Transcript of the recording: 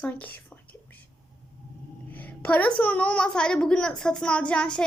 Kişi fark etmiş. Para sorunu olmasaydı bugün satın alacağın şey.